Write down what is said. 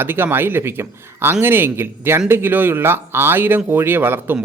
അധികമായി ലഭിക്കും. അങ്ങനെയെങ്കിൽ 2 കിലോയുള്ള 1000 കോഴിയെ വളർത്തുമ്പോൾ